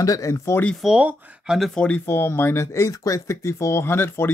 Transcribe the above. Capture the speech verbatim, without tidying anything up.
hundred forty-four, hundred forty-four minus eight squared sixty-four, hundred forty.